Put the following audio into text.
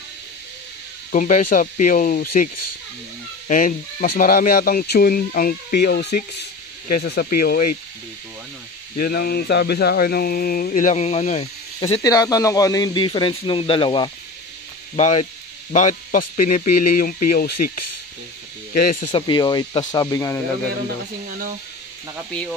Compare sa PO6. And mas marami atang tune ang PO6 kaysa sa PO8. Hindi ko ano eh. Yun ang sabi sa akin ng ilang ano eh. Kasi tinatanong ko ano yung difference nung dalawa. Bakit pas pinipili yung PO6 kaysa sa PO8? Tas sabi nga nila ganun Pero meron na daw. kasing ano, naka PO.